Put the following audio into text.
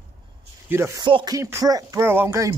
You're the fucking prick, bro. I'm going